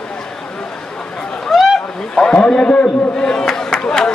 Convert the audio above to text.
और ये गोल।